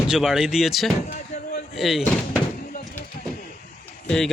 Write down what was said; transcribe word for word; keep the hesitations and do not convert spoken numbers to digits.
বাড়িয়ে দিয়েছে। এই এই।